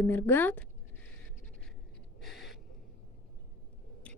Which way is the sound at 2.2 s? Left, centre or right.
Centre.